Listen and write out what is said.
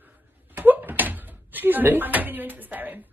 What? Excuse me? I'm moving you into the spare room.